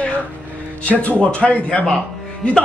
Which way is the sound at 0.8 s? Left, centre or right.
Left.